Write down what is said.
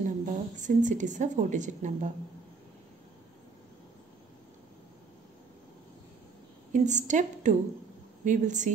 Number since it is a 4-digit number. In step 2, we will see